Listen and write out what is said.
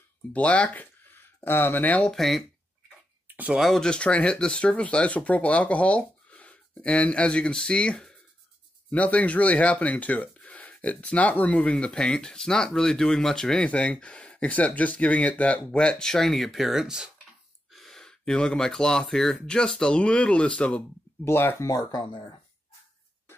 Black enamel paint. So I will just try and hit this surface with isopropyl alcohol. And as you can see, nothing's really happening to it. It's not removing the paint. It's not really doing much of anything except just giving it that wet, shiny appearance. You can look at my cloth here, just the littlest of a black mark on there.